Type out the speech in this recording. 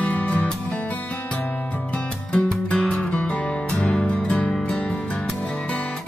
(no speech)